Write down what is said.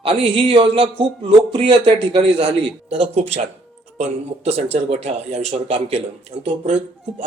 आणि ही योजना खूप लोकप्रिय त्या ठिकाणी झाली. दादा, खूप छान. आपण मुक्त संचार गोठा या विषयावर काम केलं आणि तो प्रयोग खूप.